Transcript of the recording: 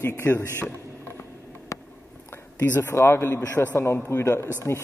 Die Kirche? Diese Frage, liebe Schwestern und Brüder, ist nicht